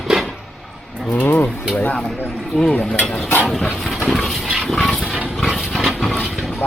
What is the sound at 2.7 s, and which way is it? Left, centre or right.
Speech, left.